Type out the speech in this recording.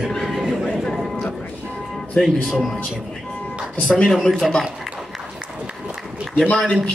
Thank you so much anyway. Sasa mimi namuita baba. Jamani.